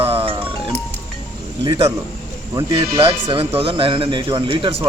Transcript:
లీటర్లు, 28,07,981 litres.